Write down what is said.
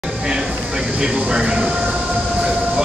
Pants, like the people's wearing underwear.